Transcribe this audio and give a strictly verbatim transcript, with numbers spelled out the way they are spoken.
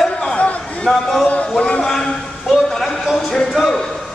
拜若无文案，无共咱讲清楚。